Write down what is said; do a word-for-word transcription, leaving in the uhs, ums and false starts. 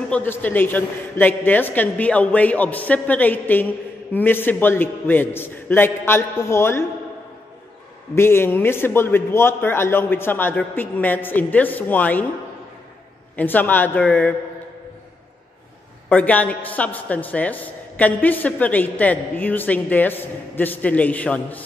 Simple distillation like this can be a way of separating miscible liquids like alcohol being miscible with water along with some other pigments in this wine and some other organic substances can be separated using this distillation.